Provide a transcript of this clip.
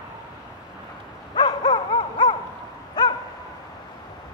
(no speech)